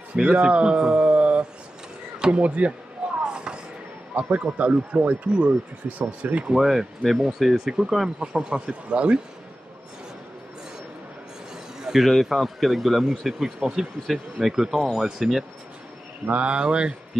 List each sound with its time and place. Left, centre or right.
0.1 s speech: centre
3.2 s a sound: centre
4.1 s a man's voice: right
6.3 s speech: centre
7.0 s a man's voice: centre
8.2 s speech: centre
11.8 s a man's voice: centre
13.3 s speech: centre
16.3 s speech: right